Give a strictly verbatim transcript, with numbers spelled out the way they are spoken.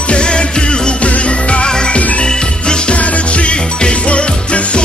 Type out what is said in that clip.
And you will find your strategy ain't working.